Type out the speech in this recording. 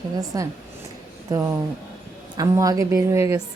ঠিক আছে? তো আম্মু আগে বের হয়ে গেছে।